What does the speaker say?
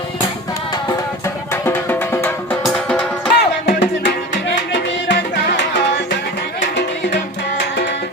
మీరంతా.